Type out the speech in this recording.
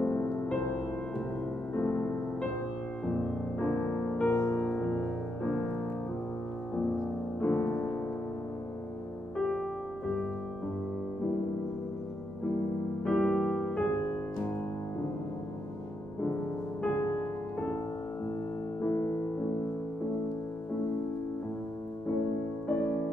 (no speech)